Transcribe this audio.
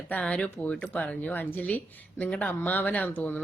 ആരോ പോയിട്ട് പറഞ്ഞു, അഞ്ജലി നിങ്ങളുടെ അമ്മാവനാന്ന് തോന്നുന്നു.